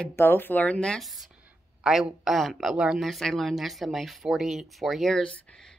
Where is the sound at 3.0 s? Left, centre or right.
Centre.